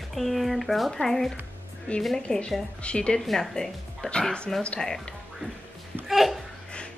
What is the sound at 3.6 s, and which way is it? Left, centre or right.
Speech, centre.